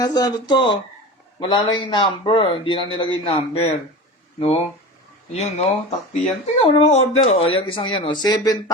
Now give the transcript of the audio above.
Ano to? Wala lang yung number. Hindi lang nilagay number. No? Yun, no? Taktiyan. Tingnan mo naman order, oh. Yung isang yan, oh. 7.